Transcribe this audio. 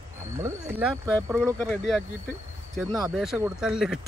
നമ്മൾ എല്ലാ പേപ്പറുകളൊക്കെ റെഡിയാക്കിയിട്ട് ചെന്ന് അപേക്ഷ കൊടുത്താലല്ലേ കിട്ടും.